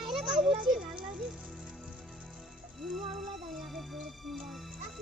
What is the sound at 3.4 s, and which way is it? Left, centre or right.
Music, centre.